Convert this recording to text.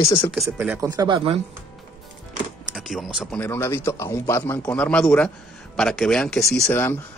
Este es el que se pelea contra Batman. Aquí vamos a poner a un ladito a un Batman con armadura para que vean que sí se dan.